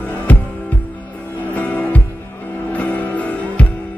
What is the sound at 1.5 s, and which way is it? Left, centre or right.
Music, left.